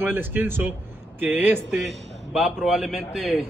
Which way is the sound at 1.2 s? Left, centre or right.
Right.